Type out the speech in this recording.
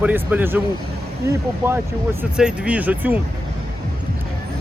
Борисполі живу. І побачив ось оцей двіж, оцю.